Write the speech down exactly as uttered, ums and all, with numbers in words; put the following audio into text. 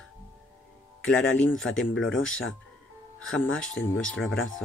Clara linfa temblorosa, jamás en nuestro abrazo.